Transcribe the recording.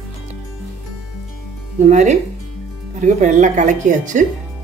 இந்த மாதிரி பாருங்க, இப்போ எல்லாம் கலக்கியாச்சு.